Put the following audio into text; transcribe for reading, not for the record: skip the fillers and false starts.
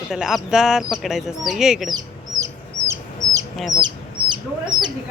त्याला अबदार पकडायचं असतं. ये इकडं, हे बघ.